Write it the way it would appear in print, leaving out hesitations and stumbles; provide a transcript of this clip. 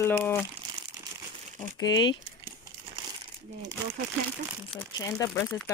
Ok. De 2.80. 2.80, pero ese está